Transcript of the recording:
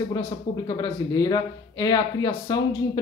Segurança pública brasileira é a criação de